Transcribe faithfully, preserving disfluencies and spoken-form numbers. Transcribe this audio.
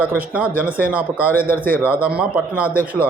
కృష్ణ, జనసేన కార్యదర్శి రాధమ్మ, పట్టణ అధ్యక్షులు.